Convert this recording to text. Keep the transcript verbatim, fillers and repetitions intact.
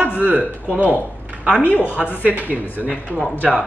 まずこの網を外せっていうんですよね。このじゃあ。